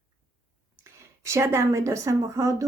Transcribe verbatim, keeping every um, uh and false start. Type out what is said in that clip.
Wsiadamy do samochodu.